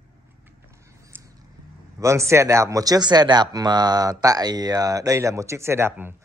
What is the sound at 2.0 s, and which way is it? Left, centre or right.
Speech, centre.